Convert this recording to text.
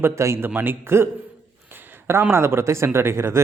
55 மணிக்கு ராமநாதபுரத்தை சென்றடைகிறது.